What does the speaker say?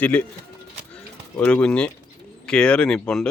ഒരു കുഞ്ഞ് കയറി നിൽപ്പുണ്ട്.